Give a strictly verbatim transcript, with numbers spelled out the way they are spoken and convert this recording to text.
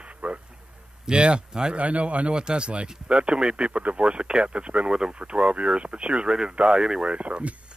But Yeah, I, I know I know what that's like. Not too many people divorce a cat that's been with them for twelve years, but she was ready to die anyway, so.